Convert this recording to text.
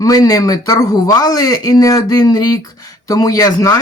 Ми ними торгували і не один рік, тому я знаю.